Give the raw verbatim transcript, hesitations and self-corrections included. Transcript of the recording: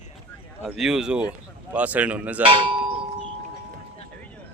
આ વ્યૂ જુઓ, પાછળનો નજારો.